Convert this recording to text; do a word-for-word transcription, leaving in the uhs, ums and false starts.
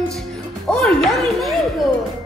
Oh, yummy mango.